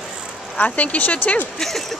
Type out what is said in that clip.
I think you should too.